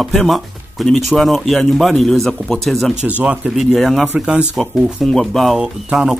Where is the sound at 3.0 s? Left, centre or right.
Centre.